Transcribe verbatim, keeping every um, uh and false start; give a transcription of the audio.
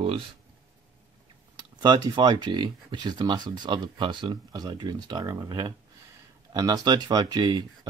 Equals thirty-five g, which is the mass of this other person, as I drew in this diagram over here, and that's thirty-five g.